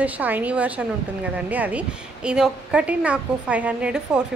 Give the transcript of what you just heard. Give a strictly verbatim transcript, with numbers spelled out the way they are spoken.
Shiny version ఉంటుంది కదండి అది. ఇది ఒక్కటి నాకు five hundred four.